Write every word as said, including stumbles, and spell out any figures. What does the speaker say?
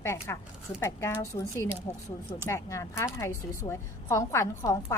แปด ค่ะ ศูนย์ แปด เก้า ศูนย์ สี่ หนึ่ง หก ศูนย์ ศูนย์ แปด งานผ้าไทยสวยๆ ของขวัญของฝาก